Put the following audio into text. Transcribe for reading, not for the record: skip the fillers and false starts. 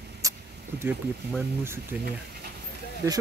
Vous devez prier pour moi, nous soutenir. Des choses.